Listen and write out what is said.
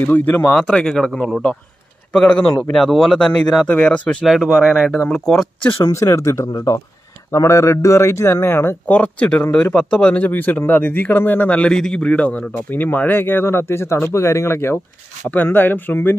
ചെയ്തു. ഇതിൽ മാത്രമേ കിടക്കുന്നുള്ളൂ കേട്ടോ, ഇപ്പോൾ കിടക്കുന്നുള്ളൂ. പിന്നെ അതുപോലെ തന്നെ ഇതിനകത്ത് വേറെ സ്പെഷ്യലായിട്ട് പറയാനായിട്ട് നമ്മൾ കുറച്ച് ഷ്രിംസിനെ എടുത്തിട്ടുണ്ട് കേട്ടോ. നമ്മുടെ റെഡ് വെറൈറ്റി തന്നെയാണ്, കുറച്ചിട്ടിട്ടുണ്ട്, ഒരു 10-15 പീസ് ഇട്ടിട്ടുണ്ട്. അത് ഇതിൽ കിടന്ന് തന്നെ നല്ല രീതിക്ക് ബ്രീഡ് ആവുന്നുണ്ട് കേട്ടോ. അപ്പോൾ ഇനി മഴയൊക്കെ ആയതുകൊണ്ട് അത്യാവശ്യം തണുപ്പ് കാര്യങ്ങളൊക്കെ ആവും. അപ്പോൾ എന്തായാലും ഷ്രിമ്പിന്റെ